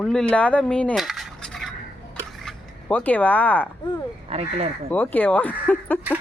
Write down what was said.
முள் இல்லாத மீன். ஓகேவா? அரை கிலோ இருக்கும். ஓகேவா?